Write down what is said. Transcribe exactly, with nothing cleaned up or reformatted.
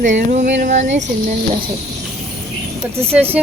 রুমের মানে সিমেন্ট আছে।